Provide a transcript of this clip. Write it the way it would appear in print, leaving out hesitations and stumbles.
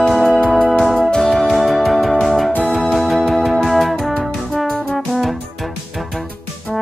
(no speech)